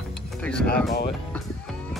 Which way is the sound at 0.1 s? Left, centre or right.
Centre.